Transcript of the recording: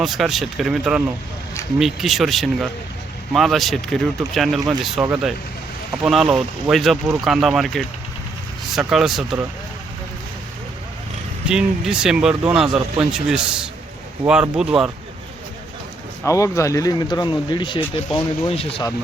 नमस्कार शेतकरी मित्रांनो, मी किशोर शिनगर, माझा शेतकरी यूट्यूब चॅनलमध्ये स्वागत आहे. आपण आलो आहोत वैजापूर कांदा मार्केट, सकाळ सत्र, 3 डिसेंबर 2025, वार बुधवार. आवक झालेली मित्रांनो 150 ते 175 साधनं.